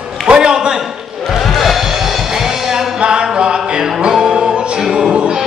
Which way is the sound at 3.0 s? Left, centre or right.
Right.